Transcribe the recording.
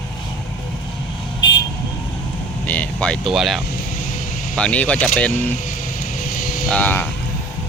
นี่ปล่อยตัวแล้ว ฝั่งนี้ก็จะเป็น